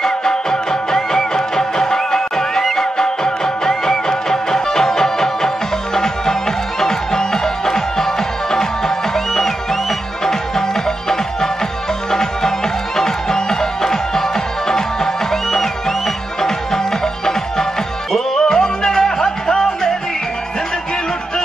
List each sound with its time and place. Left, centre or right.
0.0 s music: left
6.8 s music: centre
12.1 s music: centre
16.3 s music: centre